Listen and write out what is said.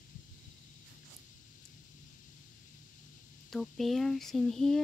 Two pairs in here.